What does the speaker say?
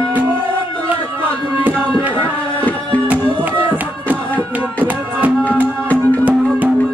वो एक लड़का दुनिया में है, जो दे सकता है तू पहचान।